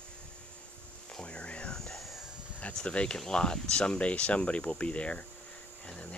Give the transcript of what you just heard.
Point around. That's the vacant lot. Someday somebody will be there. And then